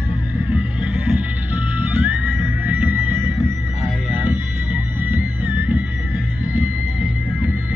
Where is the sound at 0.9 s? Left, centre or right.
Right.